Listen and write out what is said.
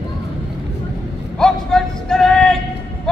Oxford steady!